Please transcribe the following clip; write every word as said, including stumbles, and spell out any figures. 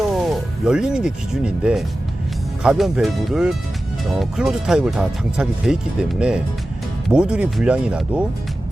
열리는 게 기준인데 가변 밸브를 어, close 타입을 다 장착이 돼 있기 때문에 모듈이 불량이 나도.